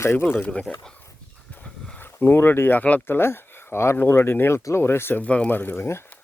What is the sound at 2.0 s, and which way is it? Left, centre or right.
Speech, left.